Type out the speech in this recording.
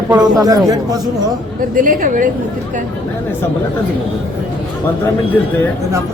पळवता नाही. तर दिले का वेळेत मुठीत काय? नाही, संपलं त्यांचं. 15 मिनिट दिलते.